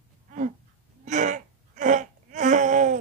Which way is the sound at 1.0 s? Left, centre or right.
Right.